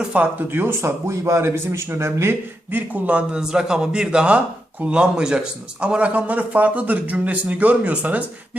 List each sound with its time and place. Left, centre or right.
0.0 s speech: centre